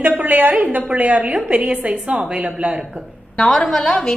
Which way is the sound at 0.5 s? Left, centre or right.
Right.